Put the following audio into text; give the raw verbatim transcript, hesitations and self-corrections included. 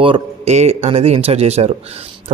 Four ఏ అనేది insert చేశారు.